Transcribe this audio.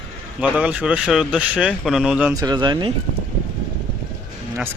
গতকাল সুরেশ্বরের উদ্দেশ্যে কোনো নৌযান ছেড়ে যায়নি। আজকে।